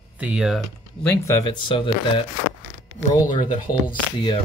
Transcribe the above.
The length of it so that that roller that holds the